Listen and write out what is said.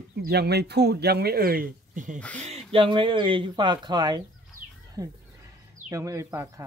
ยังไม่พูดยังไม่เอ่ย ยังไม่เอ่ยปากขาย ยังไม่เอ่ยปากขาย